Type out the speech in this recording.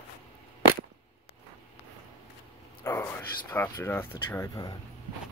Oh, I just popped it off the tripod.